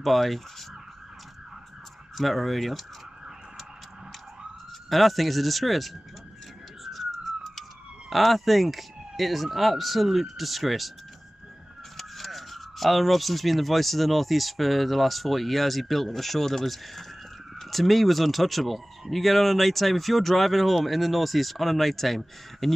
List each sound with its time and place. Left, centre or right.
0.0 s speech: centre
2.1 s speech: centre
4.8 s speech: centre
6.8 s emergency vehicle: centre
8.1 s speech: centre
12.0 s speech: centre